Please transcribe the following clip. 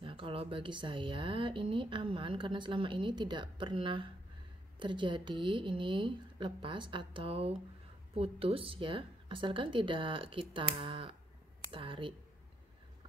Nah, kalau bagi saya ini aman karena selama ini tidak pernah terjadi ini lepas atau putus ya, asalkan tidak kita tarik.